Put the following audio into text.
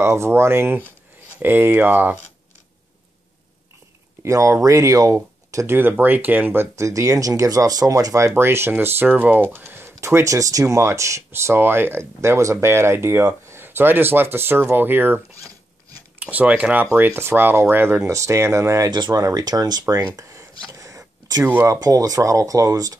Of running a you know, a radial to do the break-in, but the engine gives off so much vibration, the servo twitches too much, so that was a bad idea. So I just left the servo here so I can operate the throttle rather than the stand, and then I just run a return spring to pull the throttle closed.